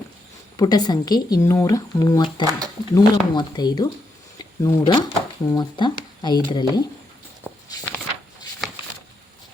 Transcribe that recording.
ಪುಟ ಸಂಖ್ಯೆ 230, 135, 135ರಲ್ಲಿ.